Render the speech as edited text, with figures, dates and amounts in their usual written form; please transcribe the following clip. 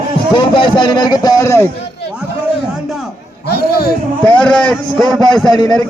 School boys அணியினருக்கு third raid. Third raid school boys அணியினருக்கு.